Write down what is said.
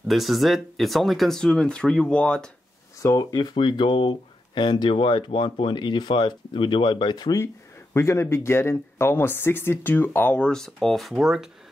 This is it. It's only consuming 3 watt. So if we go and divide 1.85, we divide by 3, we're gonna be getting almost 62 hours of work.